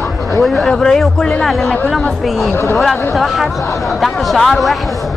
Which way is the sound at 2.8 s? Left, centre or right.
Centre.